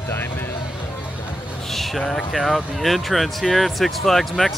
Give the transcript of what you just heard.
Check out the entrance here at Six Flags Mexico.